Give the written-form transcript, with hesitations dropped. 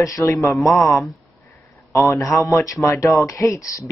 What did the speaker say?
Especially my mom, on how much my dog hates.